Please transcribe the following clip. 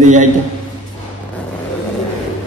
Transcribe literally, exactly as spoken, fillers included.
Yaadda.